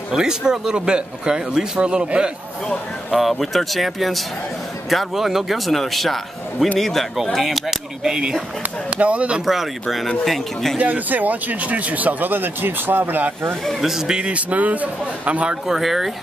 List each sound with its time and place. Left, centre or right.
0.1 s speech: centre
3.1 s a man's voice: centre
8.9 s a man's voice: right
9.5 s a man's voice: centre
10.8 s speech: right
13.7 s a man's voice: centre; by 15.5 s right
15.6 s a man's voice: centre